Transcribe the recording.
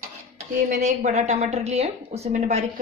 ये मैंने एक बड़ा टमाटर लिया, उसे मैंने बारीक।